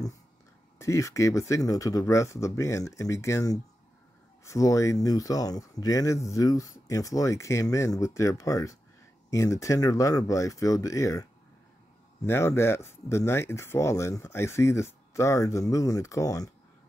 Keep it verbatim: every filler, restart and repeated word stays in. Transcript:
Chief gave a signal to the rest of the band and began Floyd's new songs. Janis, Zeus, and Floyd came in with their parts, and the tender lullaby filled the air. Now that the night is fallen, I see the stars, the moon is gone.